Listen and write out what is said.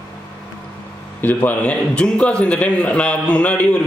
இது பாருங்க ஜும்காஸ். இந்த டைம் நான் முன்னாடி ஒரு